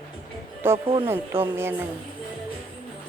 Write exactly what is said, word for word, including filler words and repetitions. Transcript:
ตัวผู้หนึ่งตัวเมียหนึ่ง